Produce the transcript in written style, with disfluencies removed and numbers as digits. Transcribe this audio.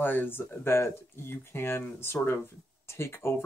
That you can sort of take over.